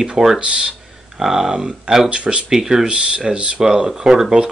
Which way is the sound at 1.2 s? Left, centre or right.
Centre.